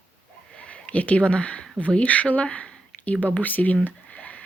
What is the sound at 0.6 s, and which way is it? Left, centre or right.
Speech, left.